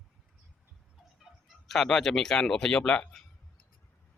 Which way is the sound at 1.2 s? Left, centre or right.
Centre.